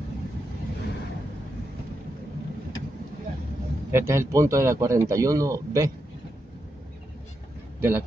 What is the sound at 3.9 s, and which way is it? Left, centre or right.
A man's voice, centre.